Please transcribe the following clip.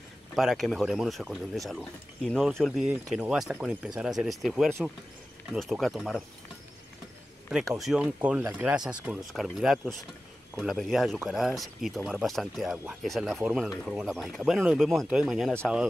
Para que mejoremos nuestra condición de salud. Y no se olviden que no basta con empezar a hacer este esfuerzo, nos toca tomar precaución con las grasas, con los carbohidratos, con las bebidas azucaradas y tomar bastante agua. Esa es la fórmula, no hay fórmula mágica. Bueno, nos vemos entonces mañana sábado.